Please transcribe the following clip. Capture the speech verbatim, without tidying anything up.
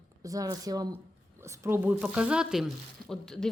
Зараз я вам спробую показати. От.